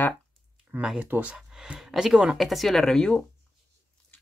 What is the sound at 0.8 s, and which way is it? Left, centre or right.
Speech, centre.